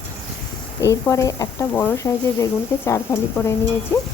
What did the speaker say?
এরপরে একটা বড় সাইজের বেগুনকে চার ফালি করে নিয়েছি।